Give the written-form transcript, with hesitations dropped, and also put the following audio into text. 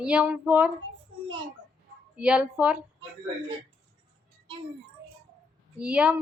M for, L for, M.